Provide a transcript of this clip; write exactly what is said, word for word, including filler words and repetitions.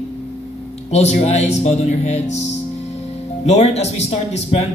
Close your eyes, bow down your heads. Lord, as we start this brand